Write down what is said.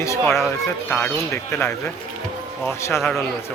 করা হয়েছে, দারুণ দেখতে লাগছে, অসাধারণ হয়েছে।